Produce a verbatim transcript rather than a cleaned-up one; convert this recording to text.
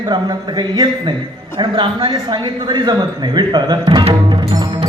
ब्राह्मणातलं काही येत नाही आणि ब्राह्मणाने सांगितलं तरी जमत नाही. विठ्ठल.